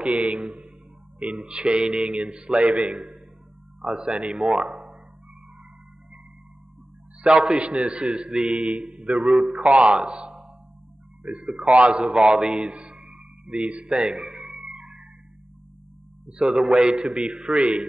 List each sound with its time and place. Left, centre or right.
0.0 s a man's voice: right
0.4 s a man's voice: centre
7.2 s a man's voice: centre
9.8 s a man's voice: centre
14.8 s music: centre
16.3 s a man's voice: right
16.5 s a man's voice: centre